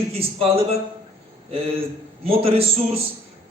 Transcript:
Кількість палива, моторесурс.